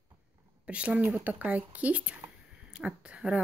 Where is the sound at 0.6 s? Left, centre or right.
Centre.